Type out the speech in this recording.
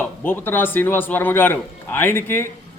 భూపతిరాజు శ్రీనివాస్ వర్మ గారు ఆయనకి,